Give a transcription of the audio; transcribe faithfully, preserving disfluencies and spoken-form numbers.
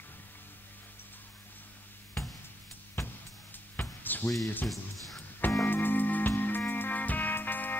Sweet it isn't.